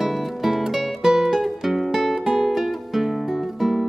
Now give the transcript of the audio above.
(no speech)